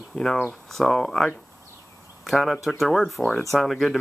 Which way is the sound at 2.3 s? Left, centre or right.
Centre.